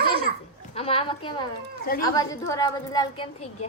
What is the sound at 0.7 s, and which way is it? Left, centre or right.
A woman's voice, centre.